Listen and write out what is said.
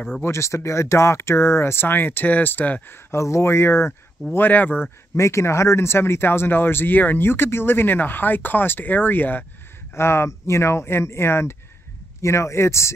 We'll just a doctor, a scientist, a lawyer, whatever, making $170,000 a year. And you could be living in a high cost area, you know, and you know, it's